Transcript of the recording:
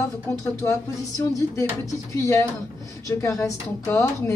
Contre toi, position dite des petites cuillères. Je caresse ton corps, mes